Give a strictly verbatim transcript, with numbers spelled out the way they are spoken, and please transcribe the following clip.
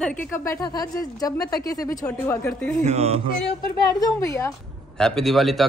धर के कब बैठा था? जब मैं तकिए से भी छोटी हुआ करती थी। तेरे ऊपर बैठ जाऊं भैया? हैप्पी दिवाली तक।